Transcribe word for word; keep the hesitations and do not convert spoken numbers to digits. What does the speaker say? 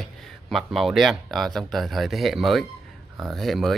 Mặt màu đen à, trong thời thời thế hệ mới, à, thế hệ mới.